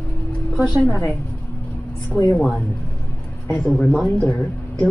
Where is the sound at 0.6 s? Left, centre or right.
Centre.